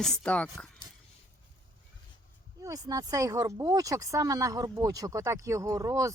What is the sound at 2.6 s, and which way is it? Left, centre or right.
Speech, centre.